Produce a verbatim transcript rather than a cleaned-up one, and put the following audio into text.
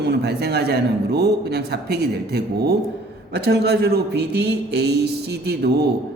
경우는 발생하지 않으므로 그냥 사 팩이 될 테고, 마찬가지로 비디, 에이씨디도.